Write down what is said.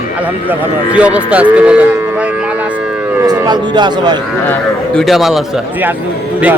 আলহামদুলিল্লাহ ভালো আছি। কি অবস্থা আজকে বলেন? ভাই মাল আছে, মাল দুইটা আছে ভাই। হ্যাঁ, দুইটা মাল আছে। জি, আজ দুইটা।